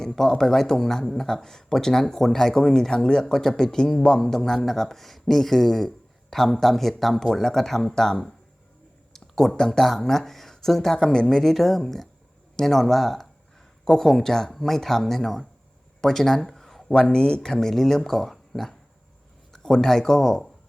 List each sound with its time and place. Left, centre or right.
0.0 s speech: centre
7.9 s speech: centre
17.0 s speech: left